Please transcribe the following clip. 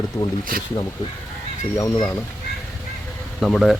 എടുത്തുകൊണ്ട് ഈ കൃഷി നമുക്ക് ചെയ്യാവുന്നതാണ്. നമ്മുടെ.